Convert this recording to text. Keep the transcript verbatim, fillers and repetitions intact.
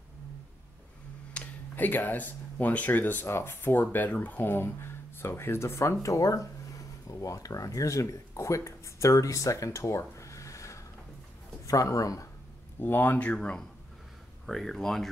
Hey guys, I want to show you this uh, four bedroom home. So here's the front door. We'll walk around here. Here's gonna be a quick thirty second tour. Front room, laundry room, right here, laundry.